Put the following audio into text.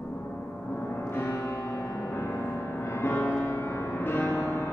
(no speech)